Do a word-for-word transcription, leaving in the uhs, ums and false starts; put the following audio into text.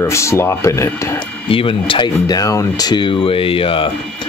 Of slop in it. Even tightened down to a uh,